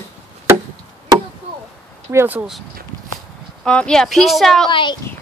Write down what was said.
Real tools. Real tools. Yeah, peace out.